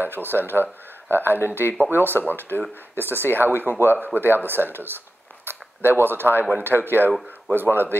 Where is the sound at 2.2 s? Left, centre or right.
Right.